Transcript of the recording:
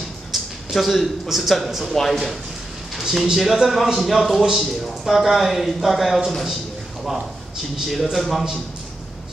就是不是正的，是歪的。倾斜的正方形要多斜哦，大概要这么斜，好不好？倾斜的正方形。